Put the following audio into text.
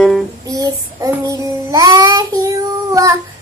Bismillahirrahmanirrahim.